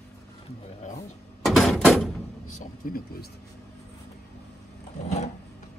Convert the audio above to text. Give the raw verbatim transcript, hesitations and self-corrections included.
Well, something at least.